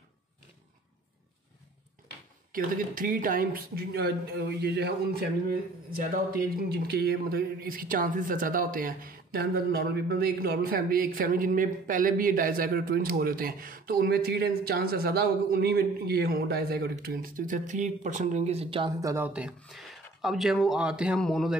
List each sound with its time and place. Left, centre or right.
2.5 s speech: right; by 21.5 s centre